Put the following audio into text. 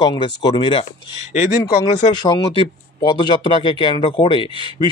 কংগ্রেস কর্মীরা। এদিন কংগ্রেসের সংহতি পদযাত্রাকে কেন্দ্র করে।